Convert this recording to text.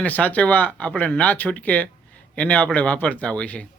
એને સાચવવા આપણે ના છૂટકે એને આપણે વાપરતા હોય છે.